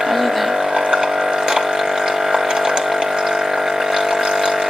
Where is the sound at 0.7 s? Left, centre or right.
Centre.